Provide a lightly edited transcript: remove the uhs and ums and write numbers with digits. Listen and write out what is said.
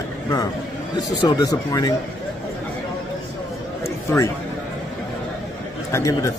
Bro, this is so disappointing. 3. I give it a